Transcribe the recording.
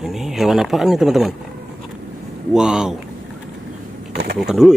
Ini hewan apaan nih teman-teman? Wow. Kita kumpulkan dulu.